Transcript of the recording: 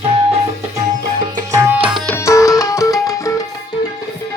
(no speech)